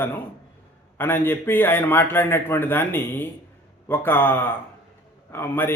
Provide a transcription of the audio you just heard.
అని చెప్పి ఆయన మాట్లాడినటువంటి దాన్ని ఒక మరి.